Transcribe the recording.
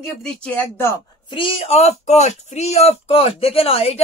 Gift দিচ্ছি একদম free of cost, free of cost. দেখে নাও, এটা।